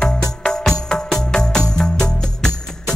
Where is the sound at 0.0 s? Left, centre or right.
Left.